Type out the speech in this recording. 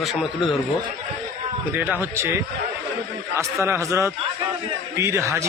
সামনে তুলে ধরবো। কিন্তু এটা হচ্ছে আস্তানা হজরত পীর হাজি।